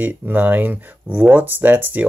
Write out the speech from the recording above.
9 watts. That's the